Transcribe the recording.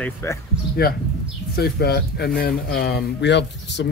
Safe bet. Yeah, safe bet. And then we have some.